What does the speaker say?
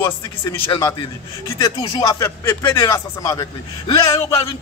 Bòs li ki se Michel Martelly, ki te toujou ap fè pederas ansanm avèk li. Lè yo pral vin.